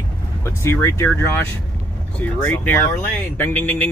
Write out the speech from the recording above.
But see right there, Josh? See right there? Sunflower Lane. Ding, ding, ding, ding.